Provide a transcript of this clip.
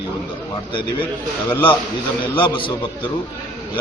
ಒಂದು ಮಾಡ್ತಾ ಇದ್ದೀವಿ. ನಾವೆಲ್ಲ ಬೀದರ್ನ ಎಲ್ಲ ಬಸವ ಭಕ್ತರು.